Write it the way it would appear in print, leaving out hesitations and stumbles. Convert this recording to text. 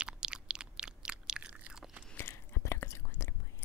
Espero que se encuentren muy bien.